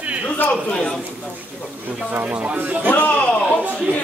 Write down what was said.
Kurwa mać. No!